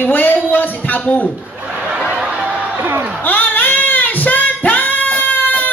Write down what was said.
尾有啊是头母。好，来，上台。